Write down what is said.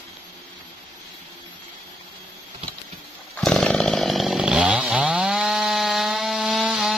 (no speech)